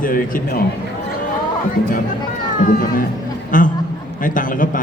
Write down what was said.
เดียวยังคิดไม่ออก ขอบคุณครับ ขอบคุณครับแม่อ้าวให้ตังค์แล้วก็ไป